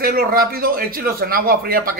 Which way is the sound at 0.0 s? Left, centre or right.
Right.